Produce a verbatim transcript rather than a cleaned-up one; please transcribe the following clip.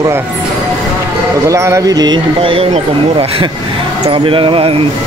Pag wala ka nabili, baka ikaw yung mapamura. Sa kabila naman,